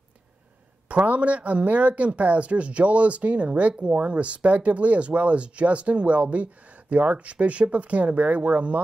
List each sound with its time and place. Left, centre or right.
0.8 s speech: right